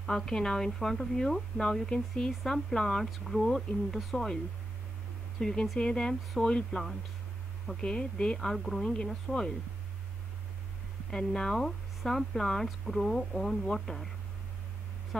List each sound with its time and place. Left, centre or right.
0.0 s speech: centre
5.4 s speech: centre
8.4 s speech: centre
8.8 s speech: centre
11.1 s speech: centre